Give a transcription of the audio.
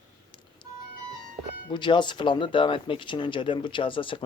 Bu cihaz sıfırlandı. Devam etmek için önceden bu cihaza.